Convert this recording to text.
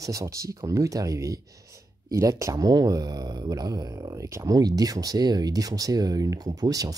Sa sortie, quand Mew est arrivé, il a clairement, voilà, clairement, il défonçait une compo. Si en